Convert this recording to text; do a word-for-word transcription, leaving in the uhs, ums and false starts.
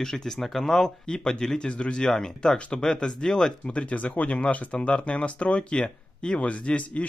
Подпишитесь на канал и поделитесь с друзьями. Итак, чтобы это сделать, смотрите, заходим в наши стандартные настройки и вот здесь ищем.